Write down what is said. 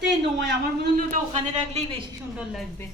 নয়, আমার মনে হলো ওটা ওখানে রাখলেই বেশি সুন্দর লাগবে।